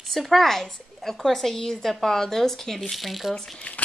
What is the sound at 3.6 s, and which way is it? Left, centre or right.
Speech, left.